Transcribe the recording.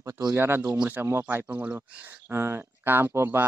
Turyara dumílo sémpé aipé ngolu kam ko ba.